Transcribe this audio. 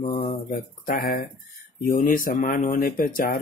रखता है। योनि समान होने पर 4।